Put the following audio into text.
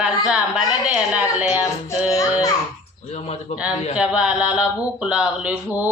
जांबाला द्यायला लागलंय आमचं. आमच्या बालाला भूक लागली, भूक.